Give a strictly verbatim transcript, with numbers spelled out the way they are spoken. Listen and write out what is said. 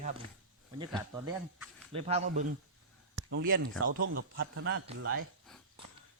ครับบรรยากาศตอนแรกเลยพามาเบิง โรงเรียนเสาธงกับพัฒนาขึ้นหลาย